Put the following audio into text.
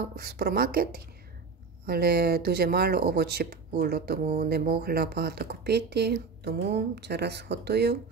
В супермаркеті, але дуже мало овочів було, тому не могла багато купити, тому зараз готую.